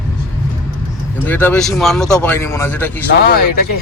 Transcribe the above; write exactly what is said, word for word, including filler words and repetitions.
কিন্তু এটা বেশি মান্যতা পায়নি মনে হয়, যেটা কৃষ্ণ না, এটাকে।